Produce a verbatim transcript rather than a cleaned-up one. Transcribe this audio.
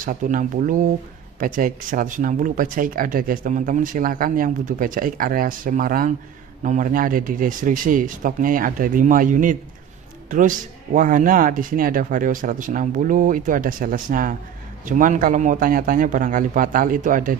seratus enam puluh, P C X seratus enam puluh, P C X ada guys. Teman-teman silahkan yang butuh P C X area Semarang, nomornya ada di deskripsi. Stoknya yang ada lima unit. Terus wahana di sini ada Vario seratus enam puluh, itu ada salesnya. Cuman kalau mau tanya-tanya barangkali batal, itu ada.